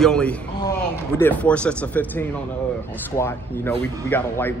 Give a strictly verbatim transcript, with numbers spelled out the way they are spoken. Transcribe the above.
We only we did four sets of fifteen on the uh, on squat. You know, we, we got a light.